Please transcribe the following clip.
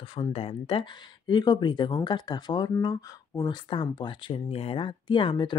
fondente, ricoprite con carta forno uno stampo a cerniera diametro.